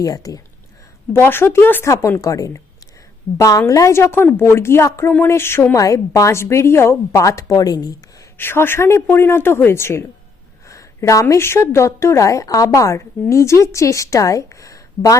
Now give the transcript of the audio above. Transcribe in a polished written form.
বসতিও স্থাপন করেন। বাংলায় যখন বর্গী আক্রমণের সময় বাঁশবেড়িয়াও বাদ পড়েনি, শ্মশানে পরিণত হয়েছিল। রামেশ্বর দত্ত রায় আবার নিজের চেষ্টায়।